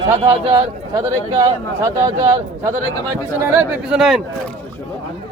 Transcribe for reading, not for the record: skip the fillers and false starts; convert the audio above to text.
7000, 7000 টাকা, 7000, 7000 টাকা। ভাই, পিছনে নেন, পিছনে নেন।